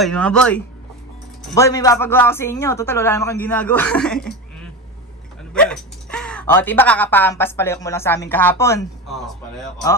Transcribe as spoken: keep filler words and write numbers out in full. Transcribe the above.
Boy, mga boy. Boy, may papagawa ko sa inyo. Total, wala naman kang ginagawa. Mm. Ano ba yun? O, diba kakapaampas palayok mo lang sa amin kahapon? Oo. Palayok. Oh,